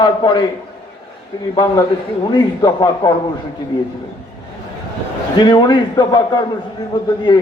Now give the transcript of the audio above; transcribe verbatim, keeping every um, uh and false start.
পরে তিনি বাংলাদেশকে উনিশ দফা কর্মসূচি দিয়েছিলেন, যিনি উনিশ দফা কর্মসূচির মধ্যে দিয়ে।